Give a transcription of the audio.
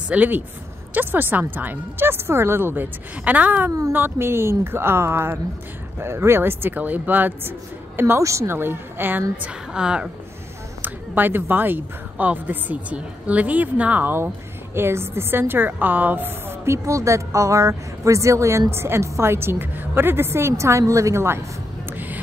Lviv, just for some time, just for a little bit. And I'm not meaning realistically, but emotionally and by the vibe of the city. Lviv now is the center of people that are resilient and fighting, but at the same time living a life.